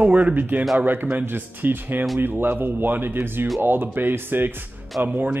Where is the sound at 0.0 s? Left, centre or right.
Right.